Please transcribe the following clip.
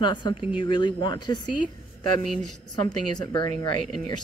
Not something you really want to see. That means something isn't burning right in your